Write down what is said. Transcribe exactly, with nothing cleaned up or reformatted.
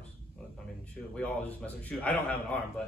I mean, shoot, we all just mess up. Shoot, I don't have an arm, but.